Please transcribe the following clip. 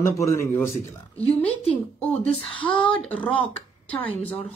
பண்ண போறது நீங்க யோசிக்கலாம். You may think, oh, this hard rock times or